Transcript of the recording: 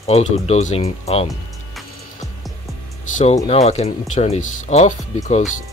Autodosing on. So now I can turn this off because